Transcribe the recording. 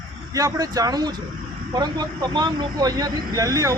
એ આપણે જાણવું છે. પરંતુ આ તમામ લોકો અહીંયાથી દિલ્હી.